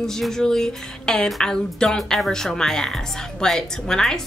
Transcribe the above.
Usually, and I don't ever show my ass, but when I